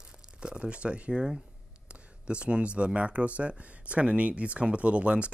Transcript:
The other set here. This one's the macro set. It's kind of neat. These come with little lens